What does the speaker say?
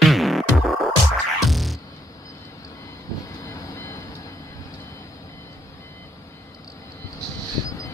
(no speech)